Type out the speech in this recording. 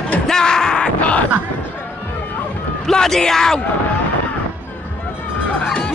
Nah, God! Bloody hell!